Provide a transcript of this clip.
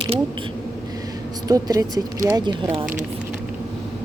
Тут 135 грамів.